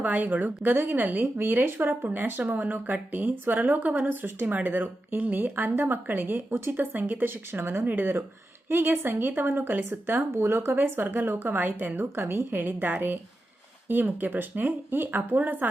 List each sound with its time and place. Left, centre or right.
0.0 s speech: right
1.4 s speech: right
10.2 s speech: right
12.5 s speech: right